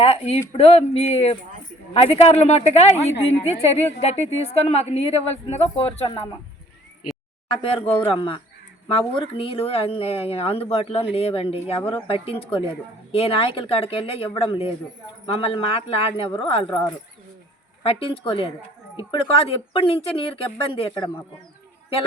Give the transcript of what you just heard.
ఇప్పుడు మీ అధికారులు మట్టుగా దీనికి చర్య గట్టి తీసుకొని మాకు నీరు ఇవ్వాల్సిందిగా కోరుచున్నాము. నా పేరు గౌరమ్మ. మా ఊరికి నీళ్ళు అందుబాటులో లేవండి. ఎవరు పట్టించుకోలేదు. ఏ నాయకుల కాడికి వెళ్ళి ఇవ్వడం లేదు. మమ్మల్ని మాట్లాడినెవరు వాళ్ళు రారు, పట్టించుకోలేదు. ఇప్పుడు కాదు, ఎప్పటి నుంచే నీరుకి ఇబ్బంది ఇక్కడ మాకు.